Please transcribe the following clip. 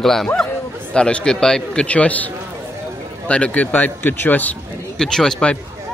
Glam. That looks good, babe. Good choice. They look good, babe. Good choice. Good choice, babe.